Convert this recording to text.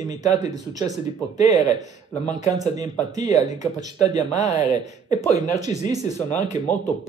Limitati di successo e di potere, la mancanza di empatia, l'incapacità di amare, e poi i narcisisti sono anche molto